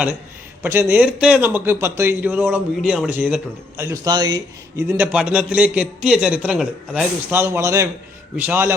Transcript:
പക്ഷേ നേരത്തെ നമുക്ക് 10-20ഓളം വീഡിയോ നമ്മൾ ചെയ്തിട്ടുണ്ട്. അതിൽ ഉസ്താദ് ഇതിന്റെ പഠനത്തിലേക്ക് എത്തിയ ചരിത്രങ്ങൾ, അതായത് ഉസ്താദ് വളരെ വിശാല.